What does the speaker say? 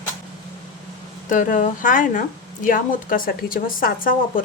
तर हा आहे ना, या मोदकासाठी जेव्हा साचा वापरतो.